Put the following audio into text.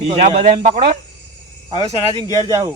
બીજા બધા એમ પકડો. હવે સનાજી ઘેર જાવ.